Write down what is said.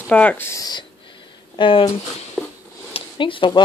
Box. I think it's the